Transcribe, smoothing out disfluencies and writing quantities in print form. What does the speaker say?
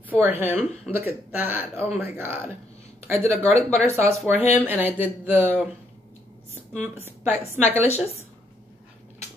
For him. Look at that. Oh my God. I did a garlic butter sauce for him, and I did the Smackalicious.